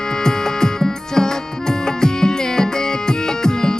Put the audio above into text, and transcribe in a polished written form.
চোখ মুজিলে দেখি।